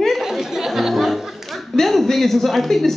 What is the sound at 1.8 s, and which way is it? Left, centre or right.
Speech, centre.